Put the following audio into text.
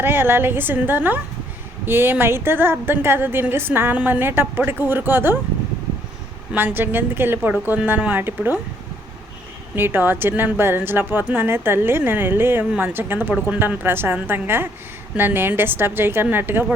ఎలా లెగిసిందనో ఏమైతుందో అర్థం కాదు దీనికి. స్నానం అనేటప్పటికి ఊరుకోదు, మంచం కిందకి వెళ్ళి పడుకుందనమాట. ఇప్పుడు నీ టార్చర్ నేను భరించలేకపోతున్నానే తల్లి, నేను వెళ్ళి మంచం కింద పడుకుంటాను ప్రశాంతంగా, నన్ను ఏం డిస్టర్బ్ చేయకన్నట్టుగా.